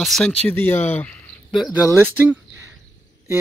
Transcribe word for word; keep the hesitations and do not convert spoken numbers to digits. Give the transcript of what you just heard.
I sent you the, uh, the, the listing.